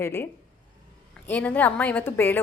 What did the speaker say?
ಹೇಳಿ. ಏನಂದರೆ ಅಮ್ಮ ಇವತ್ತು ಬೇಳೆ.